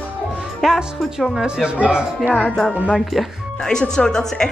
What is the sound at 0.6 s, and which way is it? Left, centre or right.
A woman's voice, centre.